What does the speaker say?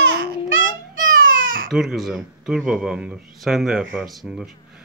Dur kızım. Dur babam dur. Sen de yaparsın dur.